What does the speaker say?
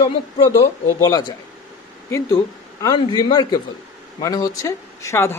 চমকপ্রদ ও বলা যায়। কিন্তু আনরিমার্কেবল মানে হচ্ছে সাধারণ।